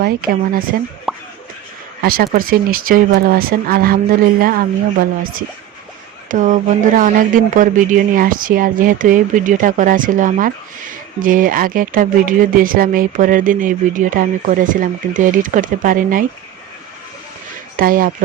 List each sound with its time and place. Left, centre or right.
0.0 s speech: right
1.1 s plop: centre
2.0 s speech: right
17.7 s speech: right